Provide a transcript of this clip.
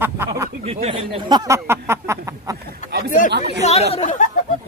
Abis.